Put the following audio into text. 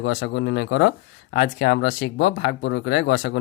গসাগু নির্ণয় করো। আজকে আমরা শিখব ভাগ প্রক্রিয়ায় গসাগু।